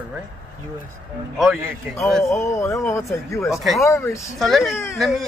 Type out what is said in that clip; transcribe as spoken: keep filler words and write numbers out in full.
Right? U S Army. Oh yeah, okay. Oh, oh, that one was a U S Okay. Army. So let me let me.